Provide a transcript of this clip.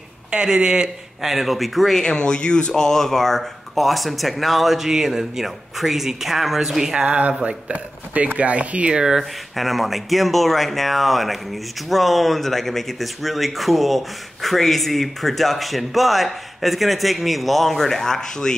edit it, and it'll be great, and we'll use all of our awesome technology and the, you know, crazy cameras we have, like the big guy here, and I'm on a gimbal right now, and I can use drones, and I can make it this really cool, crazy production. But it's gonna take me longer to actually